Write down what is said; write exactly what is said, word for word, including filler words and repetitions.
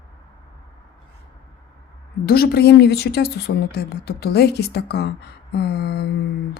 Дуже приємні відчуття стосовно тебе, тобто легкість така, ем,